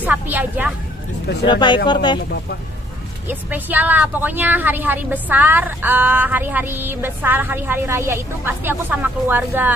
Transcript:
Sapi aja. Berapa ekor, Teh? Ya spesial lah, pokoknya hari-hari besar, hari-hari raya itu pasti aku sama keluarga.